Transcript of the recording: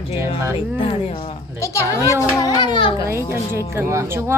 Ntses mas lem tag li os. Ôi, cov ntses kawm ntsuab.